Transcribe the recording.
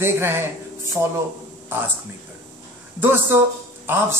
देख रहे हैं follow ask me पर। दोस्तों, आप।